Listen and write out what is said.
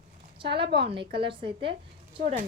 చాలా బాగున్నాయి కలర్స్ అయితే చూడండి.